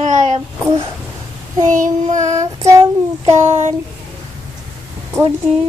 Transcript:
Pangarap ko ay makamtan.